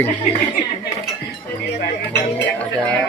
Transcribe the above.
Ini ada.